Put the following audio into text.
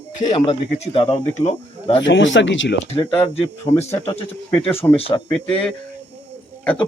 খেয়ে আমরা দেখেছি, দাদাও দেখলো। দাদা দেখে সমস্যা কি ছিল? ছেলেটার যে সমস্যাটা হচ্ছে পেটের সমস্যা, পেটে এত।